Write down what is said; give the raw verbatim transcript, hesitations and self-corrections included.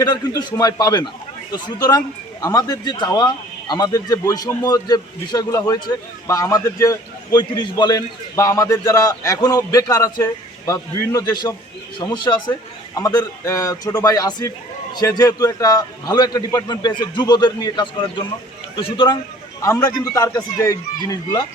সেটার কিন্তু সময় পাবে না। তো সুতরাং আমাদের যে চাওয়া, আমাদের যে বৈষম্য যে বিষয়গুলো হয়েছে বা আমাদের যে পঁয়ত্রিশ বলেন বা আমাদের যারা এখনও বেকার আছে বা বিভিন্ন যেসব সমস্যা আছে, আমাদের আহ, ছোট ভাই আসিফ, সে যেহেতু একটা ভালো একটা ডিপার্টমেন্ট পেয়েছে যুবদের নিয়ে কাজ করার জন্য, তো সুতরাং আমরা কিন্তু তার কাছে যে এই জিনিসগুলা।